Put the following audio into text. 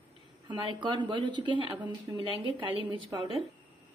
हमारे corn boil हो चुके हैं। अब हम इसमें मिलाएंगे काली मिर्च पाउडर।